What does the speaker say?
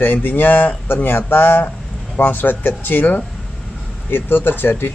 Ya, intinya ternyata konslet kecil itu terjadi.